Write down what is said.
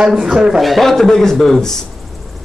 We can clarify that. Fuck the biggest boobs.